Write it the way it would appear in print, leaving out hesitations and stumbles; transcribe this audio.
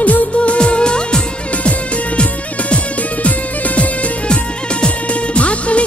হুতো। মাতল।